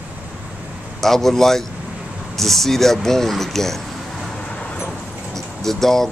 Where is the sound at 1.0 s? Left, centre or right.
Centre.